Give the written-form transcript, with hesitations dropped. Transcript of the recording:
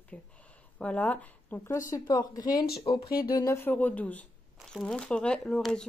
Voilà, donc le support Grinch au prix de 9,12 €. Je vous montrerai le résultat.